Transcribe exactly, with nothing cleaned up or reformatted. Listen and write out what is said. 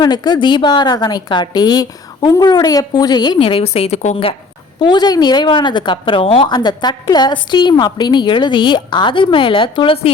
தீபாராதனை காட்டி உங்களுடைய பூஜையை நிறைவு செய்துக்கோங்க. பூஜை நிறைவானதுக்கு அப்புறம் அந்த தட்டில் ஸ்டீம் அப்படின்னு எழுதி அது மேலே துளசி.